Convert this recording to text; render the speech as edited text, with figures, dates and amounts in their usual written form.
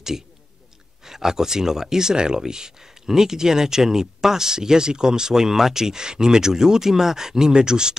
A kod sinova Izraelovih nigdje neće ni pas jezikom svojim maći, ni među ljudima, ni među.